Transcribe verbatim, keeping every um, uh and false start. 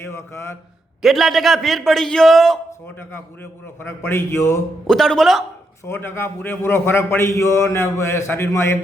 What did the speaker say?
એ વખત. કેટલા ટકા ફેર પડી ગયો? સો ટકા પૂરેપૂરો ફરક પડી ગયો. ઉતાળું બોલો. સો ટકા પૂરેપૂરો ફરક પડી ગયો ને શરીરમાં એક.